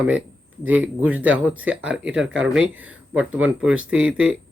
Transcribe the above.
যে ঘুষ দেওয়া হচ্ছে, আর এটার কারণেই বর্তমান পরিস্থিতিতে।